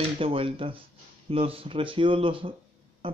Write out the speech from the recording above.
20 vueltas. Los residuos los